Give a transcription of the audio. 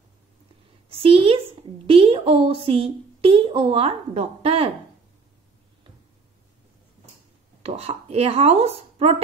C is DOCTOR, doctor. तो a house.